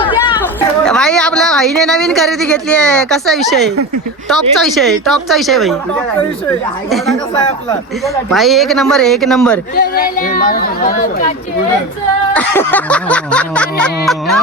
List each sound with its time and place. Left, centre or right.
0.0 s chatter: centre
0.9 s speech: centre
6.9 s speech: centre
9.7 s speech: left
12.3 s speech: centre